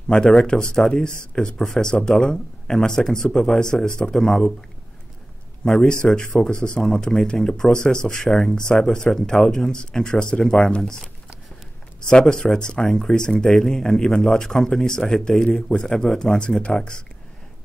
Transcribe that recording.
My director of studies is Professor Abdullah, and my second supervisor is Dr. Mahbub. My research focuses on automating the process of sharing cyber threat intelligence in trusted environments. Cyber threats are increasing daily, and even large companies are hit daily with ever-advancing attacks.